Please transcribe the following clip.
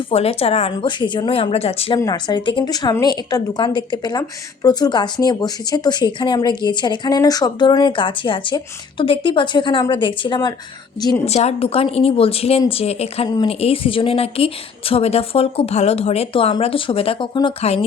ফলের চারা আনবো, সেই জন্যই আমরা যাচ্ছিলাম নার্সারিতে। কিন্তু সামনে একটা দোকান দেখতে পেলাম, প্রচুর গাছ নিয়ে বসেছে, তো সেইখানে আমরা গিয়েছি। আর এখানে না সব ধরনের গাছই আছে, তো দেখতেই পাচ্ছ এখানে আমরা দেখছিলাম। আর যার দোকান ইনি বলছিলেন যে এখানে মানে এই সিজনে নাকি সবেদা ফল খুব ভালো ধরে। তো আমরা তো সবেদা কখনো খাইনি।